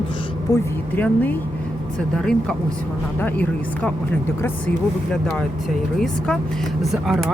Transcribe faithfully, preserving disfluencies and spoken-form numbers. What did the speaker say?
Повітряний. Це Даринка, ось вона, да, іриска. Гляньте, красиво виглядає ця іриска з.